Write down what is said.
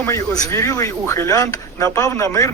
Озвірілий ухилянт напав на мирних.